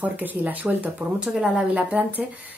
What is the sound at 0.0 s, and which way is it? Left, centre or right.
Speech, right.